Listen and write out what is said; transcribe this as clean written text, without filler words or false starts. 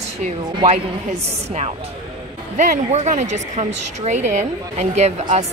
To widen his snout. Then we're going to just come straight in and give us